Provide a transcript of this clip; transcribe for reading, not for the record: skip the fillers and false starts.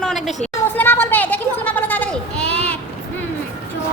অনেক বেশি। মুসলিমা বলবে, দেখি মুসলিমা বলো তাড়াতাড়ি। 1।